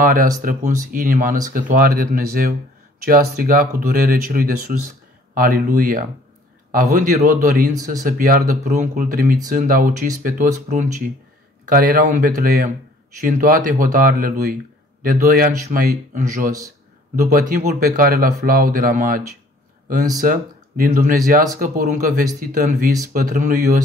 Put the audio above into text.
Mare a străpuns inima născătoare de Dumnezeu, ce a strigat cu durere celui de sus, Aliluia! Având Irod dorință să piardă pruncul, trimițând, a ucis pe toți pruncii care erau în Betleem și în toate hotarele lui, de 2 ani și mai în jos, după timpul pe care îl aflau de la magi. Însă, din dumnezeiască poruncă vestită în vis bătrânului Iosif,